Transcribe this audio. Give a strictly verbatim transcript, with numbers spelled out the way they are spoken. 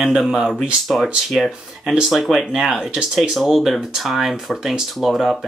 Random uh, restarts here, and just like right now, it just takes a little bit of time for things to load up.